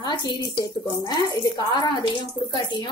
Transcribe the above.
கீரி சேர்த்துக்கோங்க. இது காரம் அதிகம் கொடுக்காட்டியும்.